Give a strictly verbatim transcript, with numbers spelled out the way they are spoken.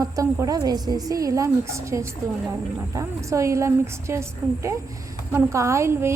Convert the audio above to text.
మొత్తం కూడా వేసేసి ఇలా మిక్స్ చేస్తూ ఉన్నారనమాట. సో ఇలా మిక్స్ చేసుకుంటే మనకు ఆయిల్ వేయి.